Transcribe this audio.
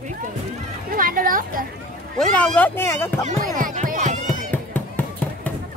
Nó qua nó lớp kìa. Quý đâu rớt nghe, rớt tủm á.